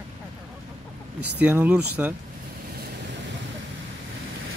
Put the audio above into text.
İsteyen olursa.